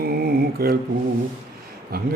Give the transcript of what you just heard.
കേൾക്കൂ.